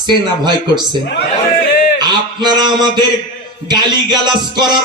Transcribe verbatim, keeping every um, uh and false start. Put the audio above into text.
না ভয় করছে? আপনারা আমাদের গালিগালাজ করার।